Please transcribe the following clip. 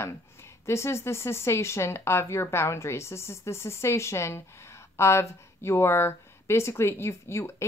This is the cessation of your boundaries. This is the cessation of your, basically, you